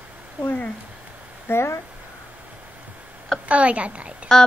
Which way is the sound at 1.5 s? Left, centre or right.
Left.